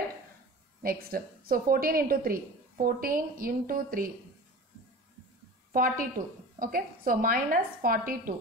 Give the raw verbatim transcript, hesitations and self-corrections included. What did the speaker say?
Next, so fourteen into three, fourteen into three, forty-two. Okay, so minus forty-two.